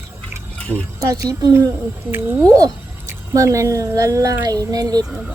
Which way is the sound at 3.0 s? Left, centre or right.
Right.